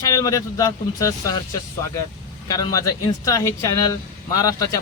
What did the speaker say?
चॅनलमध्ये सुद्धा तुमचं सहर्ष स्वागत, कारण माझं इन्स्टा हे चॅनल महाराष्ट्राच्या.